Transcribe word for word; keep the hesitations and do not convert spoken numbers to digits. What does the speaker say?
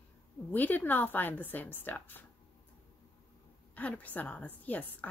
We didn't all find the same stuff. one hundred percent honest, yes,